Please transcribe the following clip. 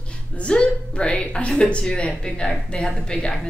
Zip, right? Out of the two, they had the Big Agnes.